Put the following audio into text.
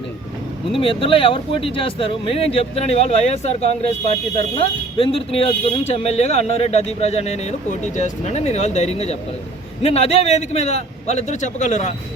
ముందు మీ ఇద్దరిలో ఎవరు పోటీ చేస్తారు? నేను చెప్తున్నాను, ఇవాళ వైఎస్ఆర్ కాంగ్రెస్ పార్టీ తరఫున పెందుర్తి నియోజకవర్గం నుంచి ఎమ్మెల్యేగా అన్నంరెడ్డి అదీప్ రాజా అనే నేను పోటీ చేస్తున్నానని నేను ఇవాళ ధైర్యంగా చెప్పగలను. నిన్న అదే వేదిక మీద వాళ్ళిద్దరూ చెప్పగలరా?